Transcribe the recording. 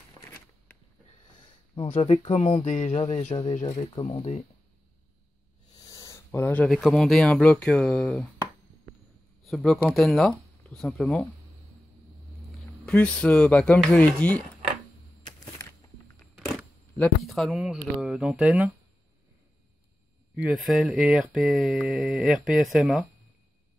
Non, j'avais commandé. Voilà, j'avais commandé un bloc, ce bloc antenne là, tout simplement. Plus, comme je l'ai dit, la petite rallonge d'antenne UFL et RPSMA.